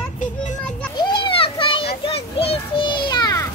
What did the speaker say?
Ira,